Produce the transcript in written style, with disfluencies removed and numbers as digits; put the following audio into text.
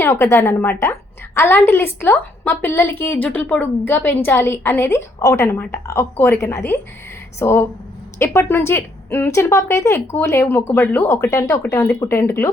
నేను ఒకదాన్ని అనమాట. అలాంటి లిస్ట్లో మా పిల్లలకి జుట్టులు పొడుగ్గా పెంచాలి అనేది ఒకటనమాట, ఒక కోరిక నాది. సో ఇప్పటి నుంచి చిన్న పాపకైతే ఎక్కువ లేవు మొక్కుబడులు, ఒకటంటే ఒకటే ఉంది పుట్టెంటుకలు.